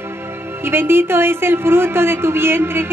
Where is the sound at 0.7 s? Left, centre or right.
Right.